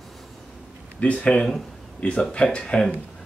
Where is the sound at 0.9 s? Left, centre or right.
Left.